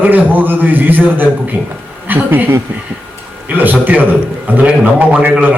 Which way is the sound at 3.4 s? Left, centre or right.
Right.